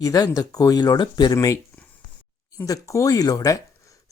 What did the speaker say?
இதான் இந்த கோயிலோட பெருமை. இந்த கோயிலோட